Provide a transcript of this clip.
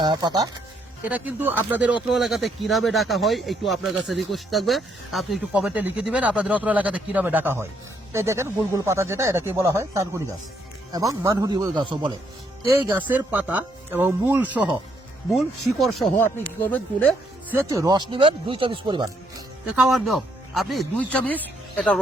পাতা। এটা কিন্তু আপনাদের অত্র এলাকাতে কি নামে ডাকা হয় একটু আপনার কাছে রিকোয়েস্ট থাকবে, আপনি একটু কমেন্টে লিখে দিবেন আপনাদের অত্র এলাকাতে কি নামে ডাকা হয়। এই দেখেন গোল গোল পাতা যেটা, এটাকে বলা হয় থানকুনি গাছ এবং মানহুনি গাছও বলে। এই গাছের পাতা এবং মূল সহ, মূল শিকড় সহ আপনি কি করবেন, তুলে সেচে রস নেবেন 2 চামচ পরিমাণ। খাওয়ার নিয়ম, আপনি 2 চামচ এটা।